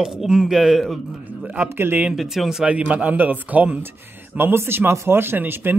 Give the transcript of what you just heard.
Abgelehnt, beziehungsweise jemand anderes kommt. Man muss sich mal vorstellen, ich bin